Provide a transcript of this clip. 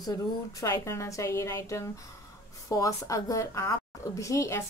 ज़रूर ट्राई करना चाहिए नाइट्रम फॉस अगर आप भी।